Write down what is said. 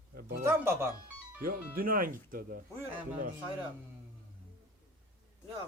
Buradan baban. Yok, dün an gitti o da. Buyur. Aman. Hayır abi. Ne?